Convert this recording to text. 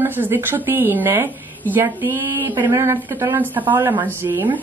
Να σας δείξω τι είναι, γιατί περιμένω να έρθει και το άλλο να τα πάω όλα μαζί.